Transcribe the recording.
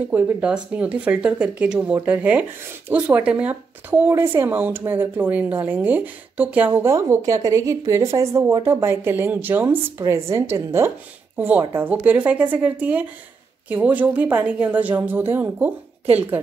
कोई भी डस्ट नहीं होती, फिल्टर करके जो वाटर है उस वाटर में आप थोड़े से अमाउंट में अगर क्लोरीन डालेंगे तो क्या होगा, वो क्या करेगी, it purifies the water by killing germs present in the water. वो प्योरीफाई कैसे करती है कि वो जो भी पानी के अंदर जर्म्स होते हैं उनको किल कर।